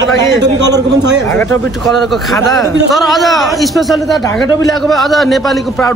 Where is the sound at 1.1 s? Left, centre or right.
Centre.